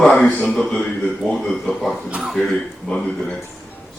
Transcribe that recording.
ನಾನು ಈ ಸಂದರ್ಭದಲ್ಲಿ ಇದಕ್ಕೆ ಹೋಗದೆ ತಪ್ಪಾಗ್ತದೆ ಅಂತ ಹೇಳಿ ಬಂದಿದ್ದೇನೆ.